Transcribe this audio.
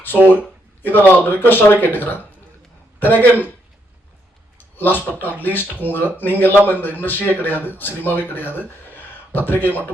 So இதை நான் ரிக்வஸ்டாகவே கேட்டுக்கிறேன். Then again, last but not least, நீங்கள் எல்லாம் இந்த இண்டஸ்ட்ரியே கிடையாது, சினிமாவே கிடையாது, பத்திரிகை மட்டும்.